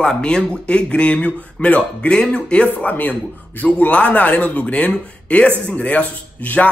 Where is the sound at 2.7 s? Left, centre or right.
Left.